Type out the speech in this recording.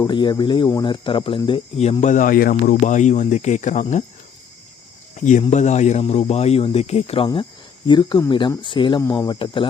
உடைய விலை ஓனர் தரப்புலேருந்து 80,000 ரூபாய் வந்து கேட்குறாங்க. 80,000 ரூபாய் வந்து கேட்குறாங்க. இருக்கும் இடம் சேலம் மாவட்டத்தில்.